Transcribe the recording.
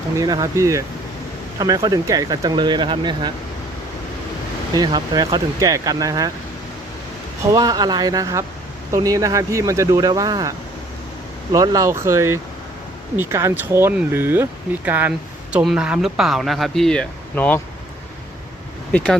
ตรงนี้นะครับพี่ ทำไมเขาถึงแกะกันจังเลยนะครับเนี่ยฮะ นี่ครับทำไมเขาถึงแกะกันนะฮะ เพราะว่าอะไรนะครับ ตรงนี้นะฮะพี่มันจะดูได้ว่า รถเราเคย มีการชนหรือมีการจมน้ำหรือเปล่านะครับพี่เนาะ มีการ